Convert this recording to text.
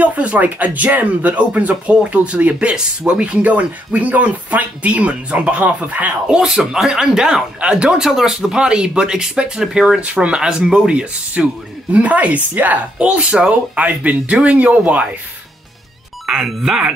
Offers like a gem that opens a portal to the abyss where we can go and fight demons on behalf of hell. Awesome, I'm down. Don't tell the rest of the party, but expect an appearance from Asmodeus soon. Nice, yeah. Also, I've been doing your wife. And that